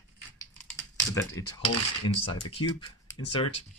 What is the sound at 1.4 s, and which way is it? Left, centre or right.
Speech, centre.